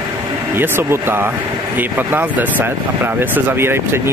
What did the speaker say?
Je sobota, je 15:10 a právě se zavírají přední.